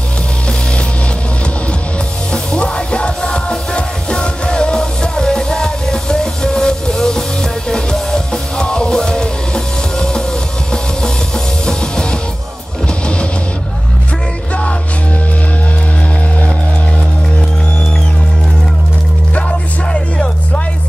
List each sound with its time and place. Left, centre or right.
2.3 s music: left
11.6 s music: centre
19.9 s music: left